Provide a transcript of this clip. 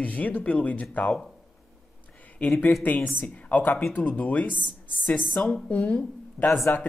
Exigido pelo edital. Ele pertence ao capítulo 2, seção 1 das